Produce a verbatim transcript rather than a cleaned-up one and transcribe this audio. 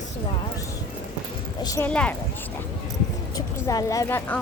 Var. Şeyler var işte. Çok güzeller. Ben